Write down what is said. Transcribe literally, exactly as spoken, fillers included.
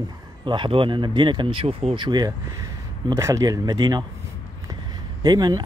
لاحظوا اننا بدينا كنشوفوا شوية المدخل ديال المدينة. دائما.